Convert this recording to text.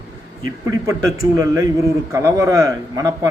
இப்படிப்பட்ட சூழலில் இவர் ஒரு கலவர.